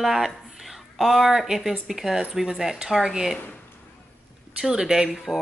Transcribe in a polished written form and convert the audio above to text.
Lot, or if it's because we was at Target too the day before.